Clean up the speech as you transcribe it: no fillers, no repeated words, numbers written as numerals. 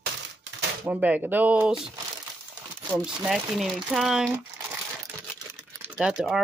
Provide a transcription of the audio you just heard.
One bag of those from Snacking Anytime. Got the